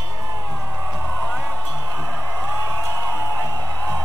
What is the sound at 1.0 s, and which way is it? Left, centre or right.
Music, centre.